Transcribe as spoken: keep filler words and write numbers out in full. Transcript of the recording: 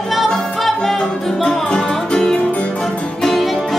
A fama é um demónio. E.